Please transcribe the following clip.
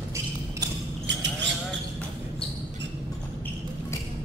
来来来。